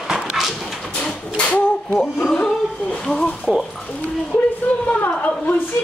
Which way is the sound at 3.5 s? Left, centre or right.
Right.